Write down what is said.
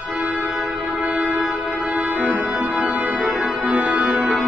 (no speech)